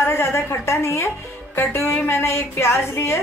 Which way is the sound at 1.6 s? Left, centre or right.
Left.